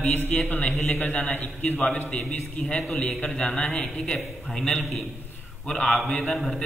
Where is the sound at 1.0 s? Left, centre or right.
Left.